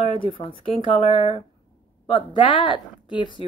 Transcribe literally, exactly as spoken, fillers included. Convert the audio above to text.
Different skin color, but that gives you.